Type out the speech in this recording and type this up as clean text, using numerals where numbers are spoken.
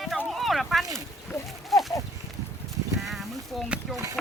ดอกงูเหรอป้านี่ มึงโกงโจงโก